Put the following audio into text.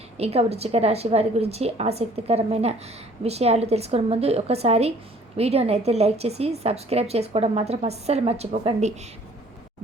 ఇంకా వృశ్చిక రాశి వారి గురించి ఆసక్తికరమైన విషయాలు తెలుసుకునే ముందు ఒకసారి వీడియోని అయితే లైక్ చేసి సబ్స్క్రైబ్ చేసుకోవడం మాత్రం అస్సలు మర్చిపోకండి.